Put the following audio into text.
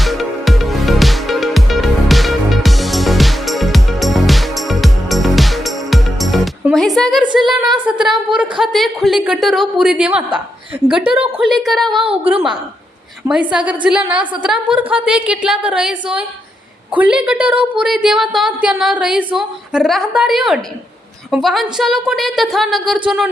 મહીસાગર જિલ્લાના સંતરામપુર ખાતે ખુલ્લી ગટરો પૂરી દેવાતા ગટરો ખુલ્લી કરાવવા ઉગ્ર માંગ. મહીસાગર જિલ્લાના સંતરામપુર ખાતે કેટલાક રહીશોએ ખુલ્લી ગટરો પૂરી દેવાતા ત્યાંના રહીશો, રાહદારીઓને, વાહન ચાલકોને તથા નગરજનોને.